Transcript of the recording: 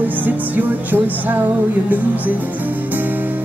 It's your choice how you lose it.